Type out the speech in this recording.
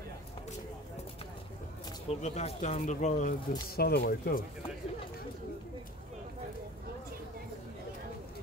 We'll go back down the road this other way too.